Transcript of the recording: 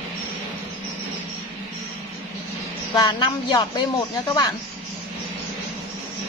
Và 5 giọt B1 nha các bạn.